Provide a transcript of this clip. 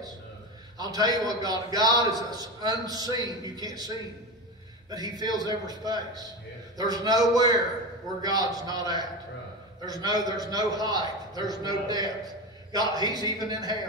I'll tell you what God is unseen. You can't see him. But he fills every space. Yeah. There's nowhere where God's not at. Right. There's no height. There's no depth. God, he's even in hell.